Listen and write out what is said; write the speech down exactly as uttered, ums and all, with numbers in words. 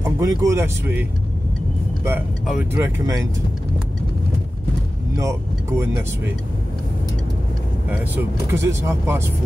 I'm going to go this way, but I would recommend not going this way. Uh, so because it's half past four.